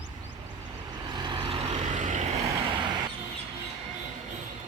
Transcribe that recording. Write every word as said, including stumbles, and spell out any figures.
(no speech)